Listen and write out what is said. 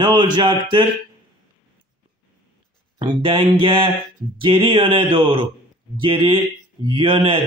Ne olacaktır? Denge geri yöne doğru. Geri yöne.